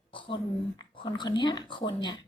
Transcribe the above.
คนคนนี้คุณเนี่ย